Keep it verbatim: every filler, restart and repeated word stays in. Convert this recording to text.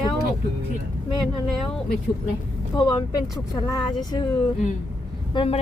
ว แม่นหั้นแล้ว ไม่ชุบเลย เพราะว่ามันเป็นสุขศาลาซื่อ อืม ๆมันบ่